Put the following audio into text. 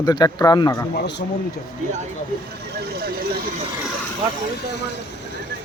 Tractor आणू नका. मला समोर विचार.